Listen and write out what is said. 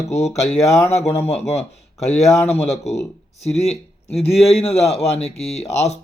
కళ్యాణములకు సిరి నిధి అయిన వానికి.